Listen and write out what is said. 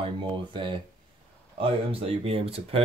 More of their items that you'll be able to purchase.